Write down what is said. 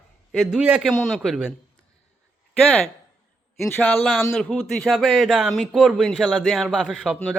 এ দুই একে মনে করবেন কে ইনশাআল্লাহ আপনার হুত হিসাবে এটা আমি করবো ইনশাআল্লাহ, যে আর বাপের স্বপ্নটা।